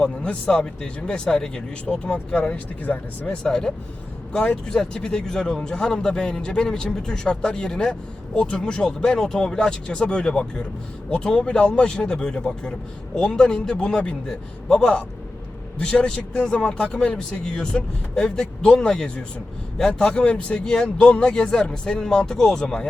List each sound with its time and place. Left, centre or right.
0.0 s speech: left